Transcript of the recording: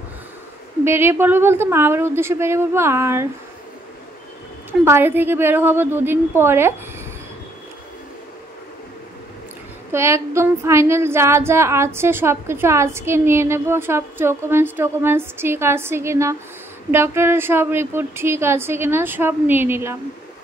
বেরিয়ে পড়বো বলতে মা বাবার উদ্দেশ্যে বেরিয়ে পড়বো, আর বাড়ি থেকে বেরো হবো দুদিন পরে। তো একদম ফাইনাল যা যা আছে সব কিছু আজকে নিয়ে নেব। সব ডকুমেন্টস টকুমেন্টস ঠিক আছে কি না, ডক্টরের সব রিপোর্ট ঠিক আছে কি না, সব নিয়ে নিলাম।